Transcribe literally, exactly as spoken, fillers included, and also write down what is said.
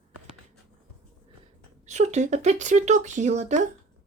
Що ти, опять цветок їла, да?